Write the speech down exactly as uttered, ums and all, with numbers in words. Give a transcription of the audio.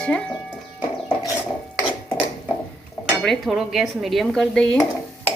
છે. આપણે થોડો ગેસ મીડિયમ કરી દઈએ.